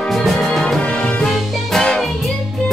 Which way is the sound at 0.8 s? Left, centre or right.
Left.